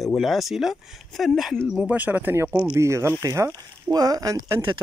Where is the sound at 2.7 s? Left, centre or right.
Right.